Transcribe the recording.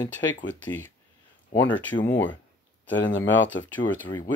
Then take with thee one or two more, that in the mouth of two or three.